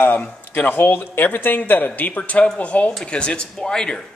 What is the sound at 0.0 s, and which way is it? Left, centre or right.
A man's voice, left.